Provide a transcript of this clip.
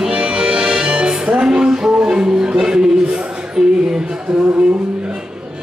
Стань мой конь, как лист перед травой.